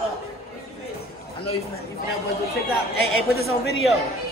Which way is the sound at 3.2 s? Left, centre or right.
Left.